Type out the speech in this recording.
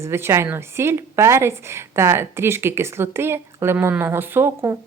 Звичайно, сіль, перець та трішки кислоти, лимонного соку.